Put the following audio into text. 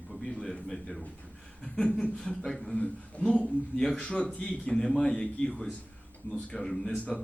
Побігли мити руки. Так, ну, якщо тільки немає якихось, ну скажімо, нестатутних.